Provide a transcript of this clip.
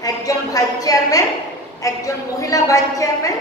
একজন vice chairman, একজন মহিলা ভাইস চেয়ারম্যান।